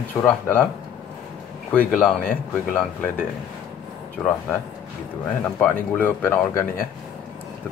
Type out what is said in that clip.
Curah dalam kuih gelang ni, kuih gelang keledek ni. Curah dah gitu eh. Nampak ni gula perak organik eh. Kita